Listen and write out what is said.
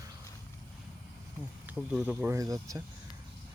খুব দ্রুত বড় হয়ে যাচ্ছে।